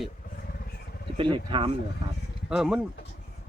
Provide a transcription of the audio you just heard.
จะเป็นเลขหามเหรอครับ เออมัน